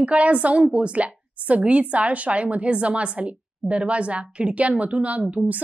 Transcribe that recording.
किंकाळ्या जाऊन पोहोचल्या. सगळी चाळ शाळेमध्ये जमा झाली. दरवाजा खिडक्यांमधून आग धुमसत.